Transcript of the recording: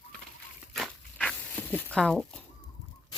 ติบข้าว